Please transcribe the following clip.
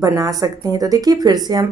बना सकते हैं। तो देखिए फिर से हम